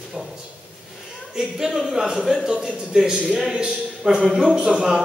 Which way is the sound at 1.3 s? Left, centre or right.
Centre.